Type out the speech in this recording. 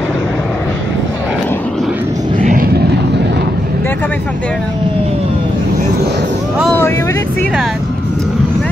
They're coming from there now. Oh, you didn't see that.